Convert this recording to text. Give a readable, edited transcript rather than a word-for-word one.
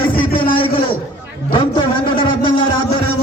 YCP నాయకులు దొంతు వెంకటరత్నం గారి ఆధ్వర్యంలో.